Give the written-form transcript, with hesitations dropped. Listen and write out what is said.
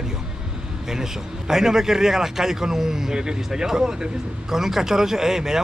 En eso. Hay un hombre que riega las calles con un... ¿Qué hiciste? ¿Aquí abajo te hiciste? Con un cacharro, me da.